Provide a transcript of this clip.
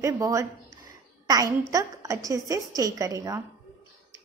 पे बहुत टाइम तक अच्छे से स्टे करेगा।